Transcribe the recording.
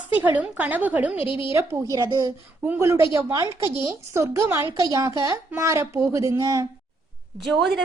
ஆசைகளும் கனவுகளும் நிறைவேறப் போகிறது. உங்களுடைய வாழ்க்கையே சொர்க்க வாழ்க்கையாக மாறப்போகுதுங்க. ஜோதிட.